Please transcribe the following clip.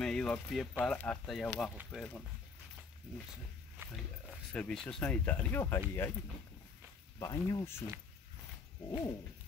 Me he ido a pie para hasta allá abajo, pero no sé. Hay servicios sanitarios, ahí hay baños.